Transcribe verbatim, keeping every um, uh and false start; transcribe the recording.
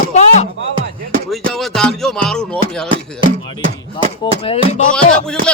કોઈ જાવ જાગજો, મારું નોમ યારી છે. બાપો મેલડી બાપો. તો એને પૂછ્યું કે.